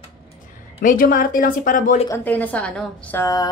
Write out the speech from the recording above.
Medyo maarte lang si parabolic antenna sa ano, sa